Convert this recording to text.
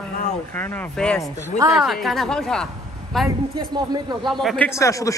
Carnaval. Festa, muita gente. Carnaval já. Mas não tinha esse movimento não. Lá o movimento Mas o que você acha do